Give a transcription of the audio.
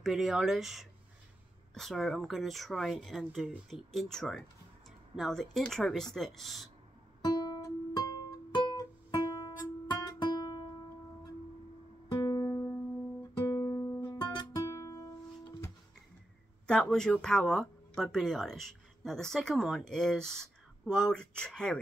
Billie Eilish. So I'm going to try and do the intro. Now the intro is this. That Was Your Power by Billie Eilish. Now the second one is Wild Cherry.